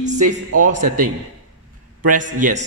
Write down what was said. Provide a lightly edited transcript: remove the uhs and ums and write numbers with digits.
Save all setting. Press yes.